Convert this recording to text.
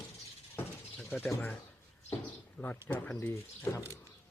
มันก็จะมา ลอดยอดพันธุ์ดีนะครับ